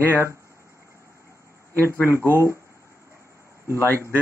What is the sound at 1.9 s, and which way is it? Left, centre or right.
Speech, left.